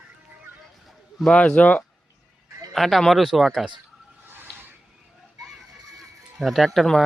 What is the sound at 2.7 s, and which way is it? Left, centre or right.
Speech, centre.